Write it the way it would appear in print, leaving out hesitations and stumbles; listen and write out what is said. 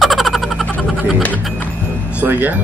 Okay. So yeah.